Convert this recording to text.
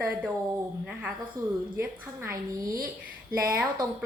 โดมนะคะ ก็คือเย็บข้างในนี้ แล้วตรง